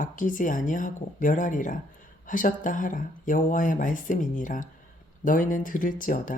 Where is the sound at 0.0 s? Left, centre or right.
Left.